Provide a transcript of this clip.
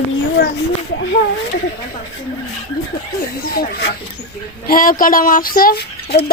হ্যাঁ, কটা মাপছে।